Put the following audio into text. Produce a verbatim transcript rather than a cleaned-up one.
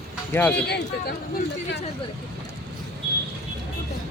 घ्या अजून. घ्यायचं का? विचार बरं.